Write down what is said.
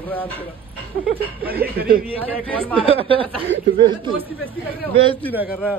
और ये गरीब ये क्या है, कौन मारा? बेइज्जती ना कर रहा।